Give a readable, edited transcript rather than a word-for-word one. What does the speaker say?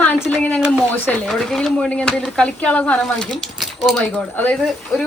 വാങ്ങിച്ചില്ലെങ്കിൽ ഞങ്ങൾ മോശമല്ലേ? എവിടേക്കെങ്കിലും പോയിട്ടുണ്ടെങ്കിൽ എന്തെങ്കിലും ഒരു കളിക്കാനുള്ള സാധനം വാങ്ങിക്കും. ഓ my God, അതായത് ഒരു